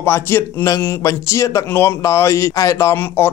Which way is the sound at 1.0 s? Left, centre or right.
Left.